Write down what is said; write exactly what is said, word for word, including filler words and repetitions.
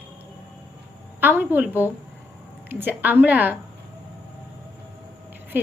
আমি বলবো যে আমরা।